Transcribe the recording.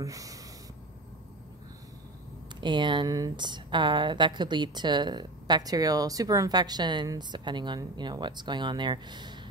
And that could lead to bacterial superinfections, depending on, you know, what's going on there.